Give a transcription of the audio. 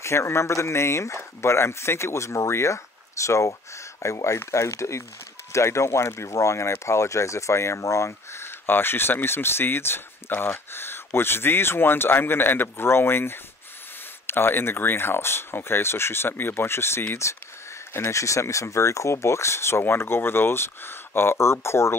Can't remember the name, but I think it was Maria. So I don't want to be wrong, and I apologize if I am wrong. She sent me some seeds, which these ones I'm going to end up growing in the greenhouse. Okay, so she sent me a bunch of seeds, and then she sent me some very cool books. So I wanted to go over those. Herb Quarterly.